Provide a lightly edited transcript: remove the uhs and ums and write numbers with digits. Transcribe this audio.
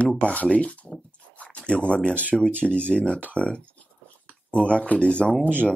Nous parler. Et on va bien sûr utiliser notre oracle des anges.